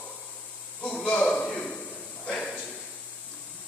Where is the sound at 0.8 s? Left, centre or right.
Centre.